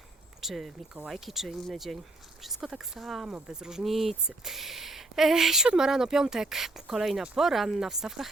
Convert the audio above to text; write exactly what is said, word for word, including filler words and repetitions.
Czy Mikołajki, czy inny dzień. Wszystko tak samo, bez różnicy. E, siódma rano, piątek, kolejna poranna wstawka.